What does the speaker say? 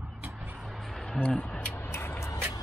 Yeah.